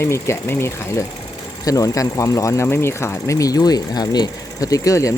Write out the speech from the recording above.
ไม่มีแกะไม่มีไขเลย ฉนวนกันความร้อนนะไม่มีขาดไม่มียุ่ยนะครับนี่สติกเกอร์เหรียญ